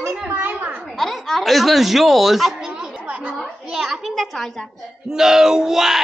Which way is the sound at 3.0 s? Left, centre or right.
Right.